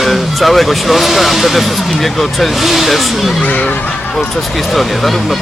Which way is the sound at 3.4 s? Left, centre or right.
Left.